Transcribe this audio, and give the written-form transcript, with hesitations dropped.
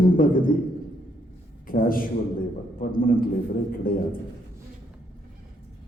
பகுதி casual labour, permanent லேபரே கிடையாது.